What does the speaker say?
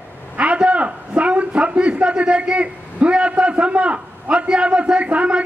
आज साउन 26 गतेदेखि 2 हप्तासम्म अत्यावश्यक सामग्री।